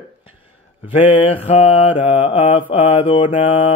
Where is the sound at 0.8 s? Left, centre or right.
Centre.